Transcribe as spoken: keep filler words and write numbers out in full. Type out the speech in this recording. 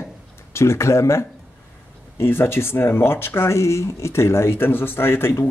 Czyli klemę i zacisnąłem oczka i, i tyle. I ten zostaje tej długiej.